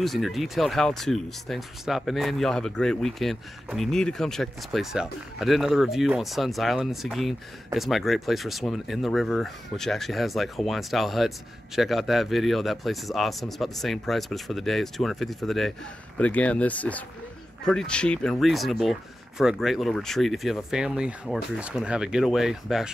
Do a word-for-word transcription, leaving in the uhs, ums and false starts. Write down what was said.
And your detailed how-tos. Thanks for stopping in. Y'all have a great weekend, and you need to come check this place out. I did another review on Sun's Island in Seguin. It's my great place for swimming in the river, which actually has like Hawaiian style huts. Check out that video. That place is awesome. It's about the same price, but it's for the day. It's two hundred fifty dollars for the day. But again, this is pretty cheap and reasonable for a great little retreat if you have a family or if you're just gonna have a getaway back.